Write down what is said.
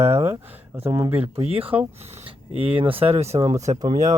Автомобіль поїхав і на сервісі нам це поміняли.